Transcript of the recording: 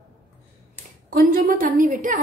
கொஞ்சமாக தண்ணி விட்டு.